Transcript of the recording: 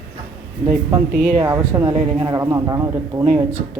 ഇതിപ്പം തീരെ അവശ നിലയിൽ ഇങ്ങനെ കിടന്നുകൊണ്ടാണ് ഒരു തുണി വെച്ചിട്ട്.